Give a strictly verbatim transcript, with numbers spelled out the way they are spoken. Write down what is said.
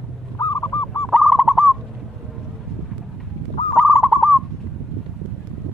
(no speech)